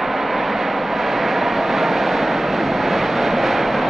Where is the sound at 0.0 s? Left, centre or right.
Centre.